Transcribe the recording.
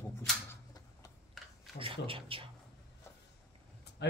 못 보시나. 찹찹찹.